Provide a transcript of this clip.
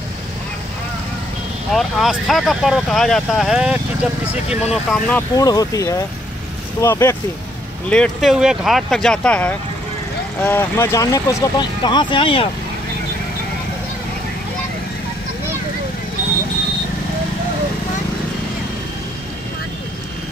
और आस्था का पर्व कहा जाता है कि जब किसी की मनोकामना पूर्ण होती है तो वह व्यक्ति लेटते हुए घाट तक जाता है। मैं जानने की कोशिश करता हूँ, कहाँ से आई हैं आप?